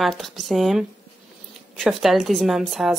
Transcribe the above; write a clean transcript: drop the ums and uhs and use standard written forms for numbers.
Artıq bizim köftəli dizməmiz hazır.